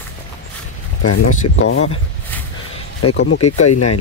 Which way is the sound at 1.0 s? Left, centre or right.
Left.